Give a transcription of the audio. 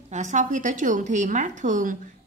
Sau khi tới trường thì Mark thường